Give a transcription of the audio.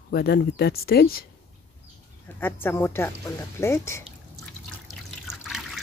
We're done with that stage. Add some water on the plate.